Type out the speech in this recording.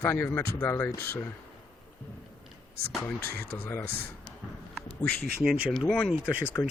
Stanie w meczu dalej, czy skończy się to zaraz uściśnięciem dłoni, to się skończy.